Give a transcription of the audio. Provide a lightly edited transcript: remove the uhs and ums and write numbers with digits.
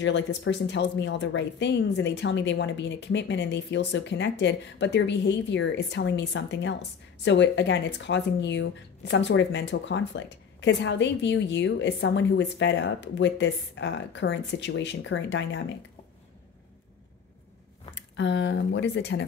You're like, this person tells me all the right things and they tell me they want to be in a commitment and they feel so connected, but their behavior is telling me something else. So again, it's causing you some sort of mental conflict because how they view you is someone who is fed up with this current situation, current dynamic. What is the Ten of